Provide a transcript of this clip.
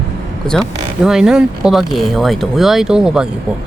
그죠? 요 아이는 호박이에요. 요 아이도 호박이고.